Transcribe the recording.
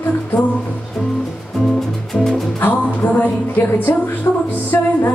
Так долго? А он говорит, я хотел, чтобы все иначе.